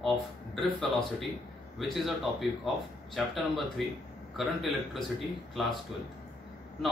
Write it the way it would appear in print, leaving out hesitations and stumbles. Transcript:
Of drift velocity, which is a topic of chapter number 3, current electricity, class 12th.